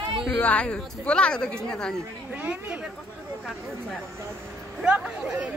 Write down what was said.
आयो, चुप लाग्यो त कृष्ण त अनि।